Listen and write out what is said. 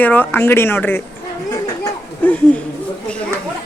ಇರೋ ಅಂಗಡಿ ನೋಡ್ರಿ.